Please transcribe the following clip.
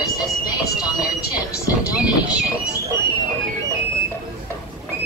Is based on their tips and donations.